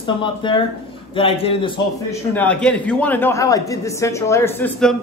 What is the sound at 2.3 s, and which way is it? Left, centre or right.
A man's voice, centre.